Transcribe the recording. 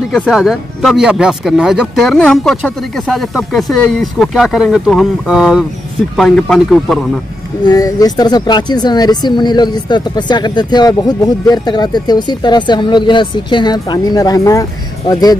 तरीके से आ जाए तब ये अभ्यास करना है। जब तैरने हमको अच्छा तरीके से आ जाए तब कैसे इसको क्या करेंगे तो हम सीख पाएंगे पानी के ऊपर रहना। जिस तरह से प्राचीन समय में ऋषि मुनि लोग जिस तरह तपस्या करते थे और बहुत बहुत देर तक रहते थे, उसी तरह से हम लोग जो है सीखे हैं पानी में रहना और धीरे।